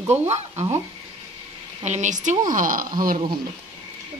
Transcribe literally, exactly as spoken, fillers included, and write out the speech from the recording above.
جوه اهو، ولما يستووا هوريهم لكم.